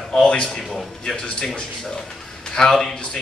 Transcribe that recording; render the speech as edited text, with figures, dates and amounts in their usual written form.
All these people, you have to distinguish yourself. How do you distinguish?